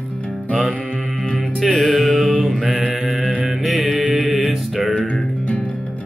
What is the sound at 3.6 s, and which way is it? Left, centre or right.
Music, centre.